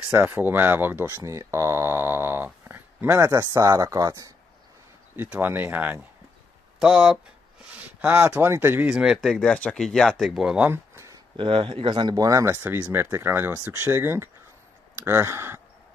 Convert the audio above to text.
X-el fogom elvagdosni a menetes szárakat. Itt van néhány talp. Hát van itt egy vízmérték, de ez csak így játékból van. Igazándiból nem lesz a vízmértékre nagyon szükségünk.